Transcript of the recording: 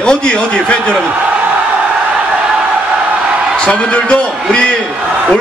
어디 팬 여러분. 저분들도 우리.